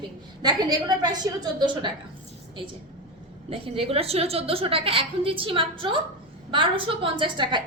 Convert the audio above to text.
দেখেন, regular price ছিল 1400 টাকা। এই যে দেখেন, রেগুলার ছিল 1400 টাকা, এখন দিচ্ছি মাত্র 1250 টাকা।